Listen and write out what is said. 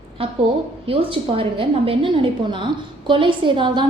அப்போது யோசிச்சு பாருங்க, நம்ம என்ன நினைப்போம்னா, கொலை செய்தால்தான்.